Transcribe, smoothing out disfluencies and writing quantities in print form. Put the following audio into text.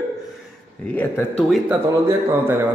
Sí, esta es tu vista todos los días cuando te levantas.